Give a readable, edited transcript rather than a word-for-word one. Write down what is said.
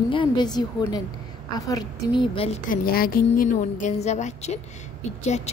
እኛ እንደዚህ ሆነን አፈር ድሜ በልተን ያገኘነውን ገንዘባችን እጃችን።